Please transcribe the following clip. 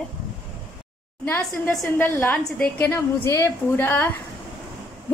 इतना सुंदर सुंदर लंच देख के ना मुझे पूरा।